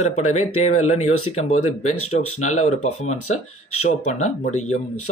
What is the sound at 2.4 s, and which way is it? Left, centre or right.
Speech, left.